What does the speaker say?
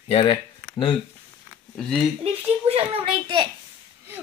ꯌꯥꯔꯦ, ꯅꯪ ꯍꯧꯖꯤꯛ ꯂꯤꯞꯁꯇꯤꯛꯄꯨ ꯁꯪꯅꯕ ꯂꯩꯇꯦ꯫